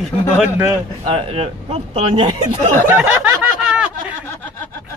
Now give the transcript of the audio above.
Gimana? Kontolnya itu.